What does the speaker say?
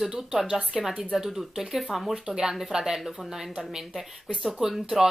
Tutto, ha già schematizzato tutto, il che fa molto Grande Fratello fondamentalmente, questo controllo.